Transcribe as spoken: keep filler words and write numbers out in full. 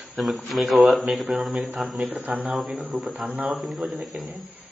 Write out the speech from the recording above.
දැන් මේක මේක පේනවනේ මේක මේකට තණ්හාව කියන රූප තණ්හාව කියන වචනයක් එන්නේ.